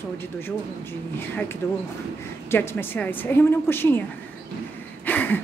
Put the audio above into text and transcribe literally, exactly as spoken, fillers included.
De dojo, de aikido, de artes marciais. É reunião coxinha.